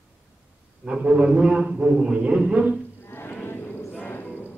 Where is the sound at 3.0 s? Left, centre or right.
Left.